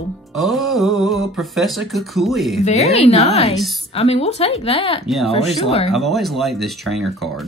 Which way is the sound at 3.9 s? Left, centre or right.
Left.